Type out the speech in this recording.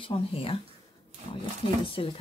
On here, I just need a silicone.